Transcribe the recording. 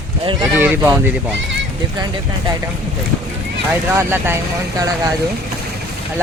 ఇది బాగుంది, ఇది బాగుంది. Different different items ఉంటాయి. హైదరాబాద్లో టైం కాడ కాదు.